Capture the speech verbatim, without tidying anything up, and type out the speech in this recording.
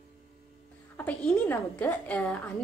അപ്പം ഇനി നമുക്ക്.